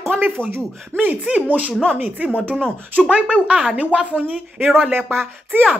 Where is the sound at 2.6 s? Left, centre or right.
Centre.